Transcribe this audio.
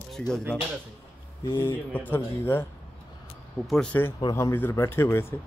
ठीक है जनाब, ये पत्थर गिरा है ऊपर से और हम इधर बैठे हुए थे।